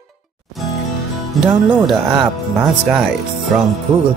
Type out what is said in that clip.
Download the app Maths Guide from Google.